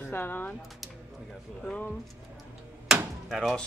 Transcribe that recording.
That on. We got Boom. That also.